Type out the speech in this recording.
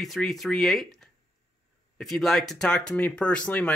3338. If you'd like to talk to me personally, my